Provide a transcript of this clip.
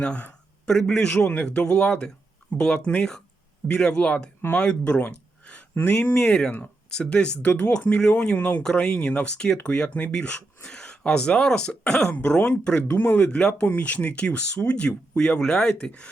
Приближених до влади, блатних біля влади, мають бронь. Немерено. Це десь до 2 мільйонів на Україні, навскидку, як не більше. А зараз бронь придумали для помічників суддів, уявляєте?